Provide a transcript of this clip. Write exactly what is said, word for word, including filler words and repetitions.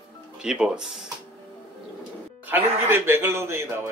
비버스. 가는 길에 메갈로돈이 나와요.